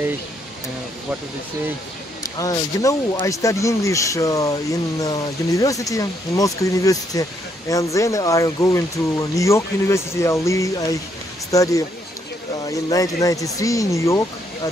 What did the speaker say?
What do they say? You know, I study English in university, in Moscow University, and then I go into New York University. I study in 1993 in New York.